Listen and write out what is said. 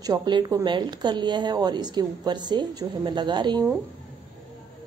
Chocolate को melt कर लिया है और इसके ऊपर से जो है मैं लगा रही हूँ।